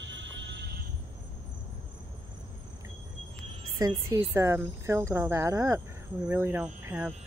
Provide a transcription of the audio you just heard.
Since he's filled all that up, we really don't have